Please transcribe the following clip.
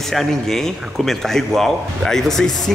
Ninguém a comentar igual. Aí vocês se